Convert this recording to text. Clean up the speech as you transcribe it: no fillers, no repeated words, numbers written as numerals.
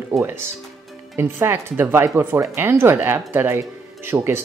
OS. In fact, the Viper for Android app that I showcased